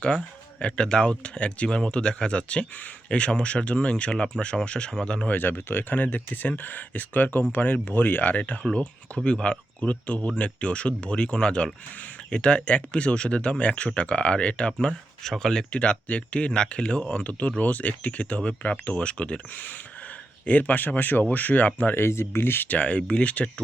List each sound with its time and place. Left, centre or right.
0.6 s speech: centre
5.3 s speech: left
8.7 s speech: centre
19.5 s speech: left
21.9 s speech: left
22.7 s speech: left